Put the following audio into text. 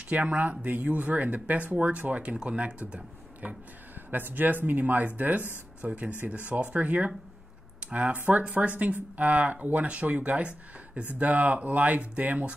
Camera, the user and the password, so I can connect to them. Okay, let's just minimize this so you can see the software here. First thing I want to show you guys is the live demos.